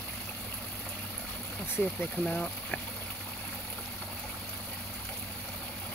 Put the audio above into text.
I'll see if they come out.